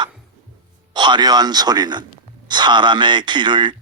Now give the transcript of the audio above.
화려한 소리는 사람의 귀를